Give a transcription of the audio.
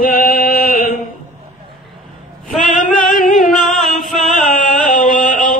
فمن عفا.